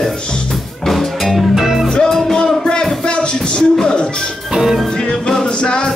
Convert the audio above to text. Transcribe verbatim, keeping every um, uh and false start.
Don't wanna brag about you too much. Give others